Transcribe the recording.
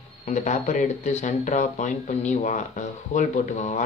அந்த பேப்பர் எடுத்து சென்டராக பாயிண்ட் பண்ணி ஹோல் போட்டுக்கோங்க.